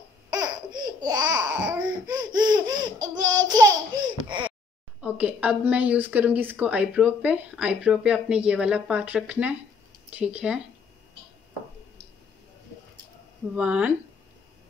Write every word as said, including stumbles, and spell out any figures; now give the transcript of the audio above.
Okay, अब मैं use करूँगी इसको आईब्रो पे। आईब्रो पे आपने ये वाला पार्ट रखना है, ठीक है। वन।